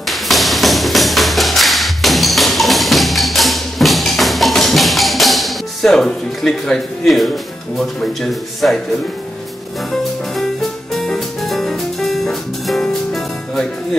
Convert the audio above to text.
So you can click right here to watch my jazz recital. Right here.